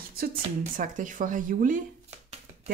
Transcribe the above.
Zu ziehen, sagte ich vorher Juli.